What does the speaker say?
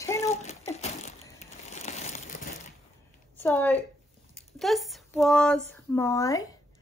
Channel. So this was my